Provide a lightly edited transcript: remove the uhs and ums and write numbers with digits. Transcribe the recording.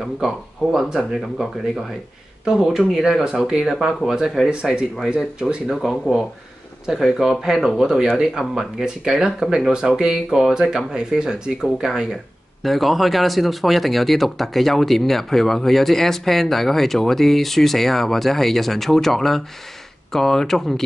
感覺，好穩陣嘅感覺嘅呢個係，都好中意呢個手機咧，包括或者佢有啲細節位，即係早前都講過，即係佢個 panel 嗰度有啲暗紋嘅設計啦，咁令到手機個質感係非常之高階嘅。你講開 Galaxy Note 4一定有啲獨特嘅優點嘅，譬如話佢有啲 S Pen，大家可以做一啲書寫啊，或者係日常操作啦，個觸控鍵。